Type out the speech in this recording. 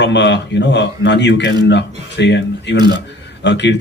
From Nani, you can say, and even Keerthy.